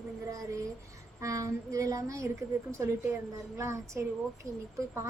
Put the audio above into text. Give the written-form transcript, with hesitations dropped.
இருக்குதுங்கிறாரு. இது எல்லாமே இருக்குது இருக்குன்னு சொல்லிகிட்டே இருந்தாருங்களா. சரி ஓகே, இன்றைக்கி போய்.